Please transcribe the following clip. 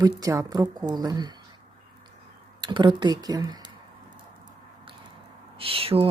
Биття, проколи, протики. Що